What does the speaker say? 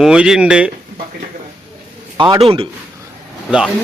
മൂരിണ്ട്, ആടുണ്ട്. ഇതാ.